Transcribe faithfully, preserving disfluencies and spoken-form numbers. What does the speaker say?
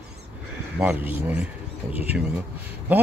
Mariusz dzwoni, odrzucimy go. No.